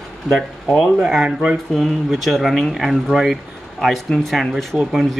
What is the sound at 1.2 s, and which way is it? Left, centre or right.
Speech, centre.